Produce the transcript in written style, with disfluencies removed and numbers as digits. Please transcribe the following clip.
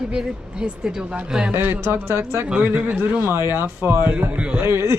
Biberi test ediyorlar. Evet, tak tak tak böyle bir durum var ya fuarda. Vuruyorlar. Evet.